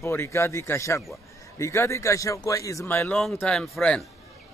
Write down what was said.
Rigathi Gachagua. Rigathi Gachagua is my long-time friend.